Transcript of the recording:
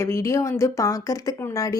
Video வந்து பார்க்கறதுக்கு முன்னாடி.